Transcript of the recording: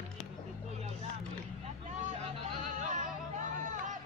Te estoy hablando.